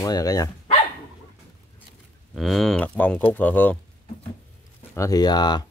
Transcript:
Đó nha cả nhà. Ừ, mặt bông cúc thọ hương. Đó thì.